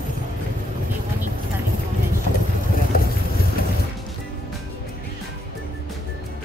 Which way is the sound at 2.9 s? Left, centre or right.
Left.